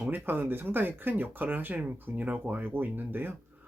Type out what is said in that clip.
정립하는 데 상당히 큰 역할을 하신 분이라고 알고 있는데요.